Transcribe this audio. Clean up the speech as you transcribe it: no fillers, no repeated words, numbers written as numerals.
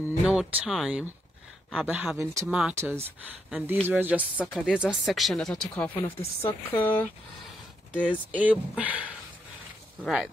No time I'll be having tomatoes. And these were just sucker. There's a section that I took off one of the sucker. There's a right.